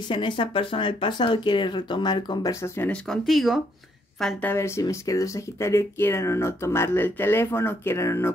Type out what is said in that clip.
Dicen, esa persona del pasado quiere retomar conversaciones contigo. Falta ver si mis queridos Sagitario quieren o no tomarle el teléfono, quieren o no.